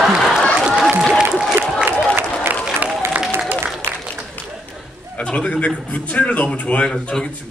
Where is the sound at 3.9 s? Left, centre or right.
Right.